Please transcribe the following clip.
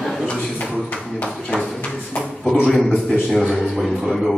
Że się z takim niebezpieczeństwem. Podróżujemy bezpiecznie razem z moim kolegą.